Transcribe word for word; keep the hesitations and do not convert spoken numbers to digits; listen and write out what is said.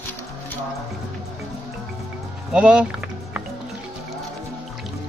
Momo.